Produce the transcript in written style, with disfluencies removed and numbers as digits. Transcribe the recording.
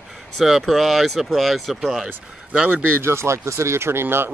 Surprise, surprise, surprise. That would be just like the city attorney not